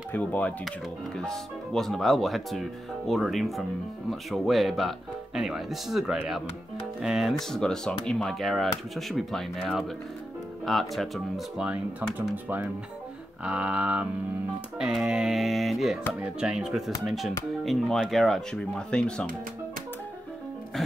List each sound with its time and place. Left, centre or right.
0.1 s speech: left
0.7 s speech: centre
7.3 s speech: centre
11.5 s speech: centre
13.4 s a sound: centre
14.8 s speech: centre
16.2 s speech: centre
18.6 s speech: centre